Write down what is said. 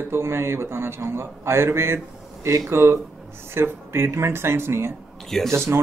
तो मैं ये बताना चाहूँगा, आयुर्वेद एक सिर्फ ट्रीटमेंट साइंस नहीं है। Just not.